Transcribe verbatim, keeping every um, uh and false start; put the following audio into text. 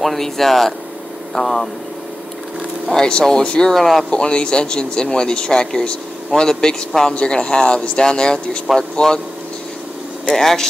One of these, uh, um, alright, so if you're gonna put one of these engines in one of these tractors, one of the biggest problems you're gonna have is down there with your spark plug. It actually